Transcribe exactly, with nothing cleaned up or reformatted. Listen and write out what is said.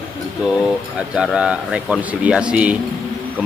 Untuk acara rekonsiliasi.